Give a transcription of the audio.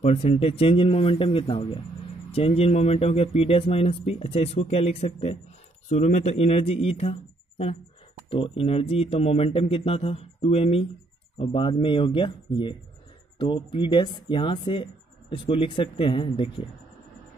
Percentage change in momentum कितना हो गया, change in momentum हो गया P dash minus P. अच्छा इसको क्या लिख सकते हैं, शुरू में तो एनर्जी ई था, है ना, तो एनर्जी तो मोमेंटम कितना था 2me, और बाद में ये हो गया ये, तो पी डैश यहाँ से इसको लिख सकते हैं, देखिए।